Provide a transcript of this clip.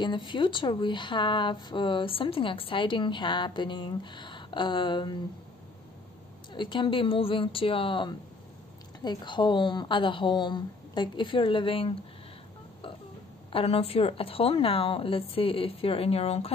In the future, we have something exciting happening. It can be moving to your like home, other home. Like if you're living, I don't know if you're at home now, let's say if you're in your own country.